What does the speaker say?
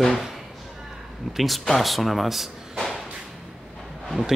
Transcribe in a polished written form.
Não tem espaço, né? Mas não tem.